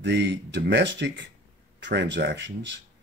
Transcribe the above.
The domestic transactions